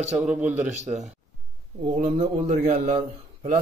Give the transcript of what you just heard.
Urib o'ldirishdi. O'g'limni o'ldirganlar.